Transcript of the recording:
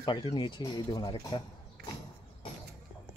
পাল্টে নিয়েছি, এই দেখুন আরেকটা।